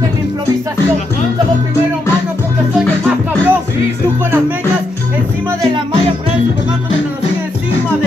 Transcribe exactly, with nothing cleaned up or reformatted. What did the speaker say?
En la improvisación, saco primero mano porque soy el más cabrón. Tú con las medias encima de la malla, por el Superman con el calzoncillo encima de